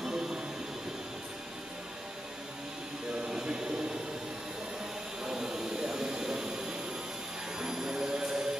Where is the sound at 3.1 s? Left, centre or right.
Centre.